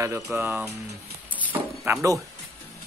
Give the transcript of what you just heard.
Được 8 đôi.